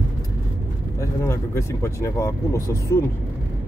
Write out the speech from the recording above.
Hai să vedem dacă găsim pe cineva acolo, să sun.